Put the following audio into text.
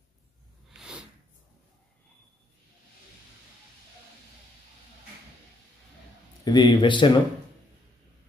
ఇది వెస్టర్న్.